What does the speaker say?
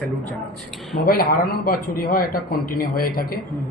Salute জানাচ্ছি। Mobile হারানো বা চুরি হওয়া এটা কন্টিনিউ হয়েই থাকে।